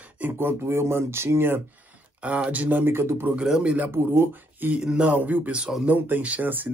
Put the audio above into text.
Enquanto eu mantinha a dinâmica do programa, ele apurou e não, viu, pessoal? Não tem chance.